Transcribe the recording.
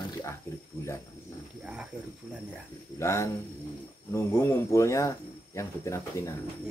Di akhir bulan. Di akhir bulan ya. Bulan nunggu ngumpulnya yang betina-betina.